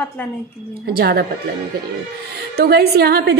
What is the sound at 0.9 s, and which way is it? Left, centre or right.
Speech, right.